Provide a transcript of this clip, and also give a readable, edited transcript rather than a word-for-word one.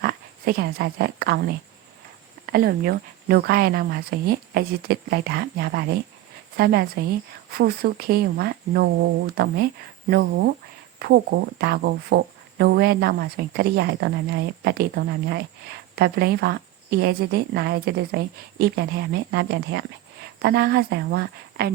ကစိတ်ခံစားချက်ကောင်းတယ်အဲ့လိုမျိုး のကရဲ့နောက်မှာဆိုရင် adjective လိုက်တာများပါတယ်။စမ်းမှန်ဆိုရင် ဖူစုခေယမှာ no တော့မယ် no ဖို့ကိုဒါကိုဖို့ no ရဲ့နောက်မှာဆိုရင်ကရိယာတွေသုံးတာများရဲ့ပတ်တွေသုံးတာများရဲ့ verb plain form e adjective နာ adjective ဆိုရင် e ပြန်ထည့်ရမယ်နာပြန်ထည့်ရမယ်။တနာခဆန်က